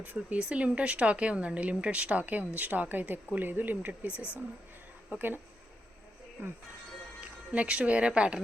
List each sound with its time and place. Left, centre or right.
0.0 s speech: right
7.2 s speech: centre